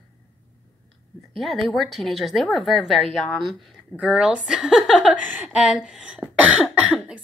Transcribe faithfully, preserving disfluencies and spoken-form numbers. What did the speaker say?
Yeah, they were teenagers. They were very, very young girls. And